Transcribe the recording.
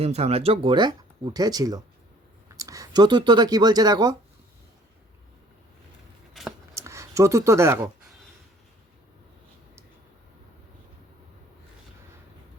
সাম্রাজ্য গড়ে উঠেছিল। চতুর্থত কি বলছে দেখো, চতুর্থত দেখো,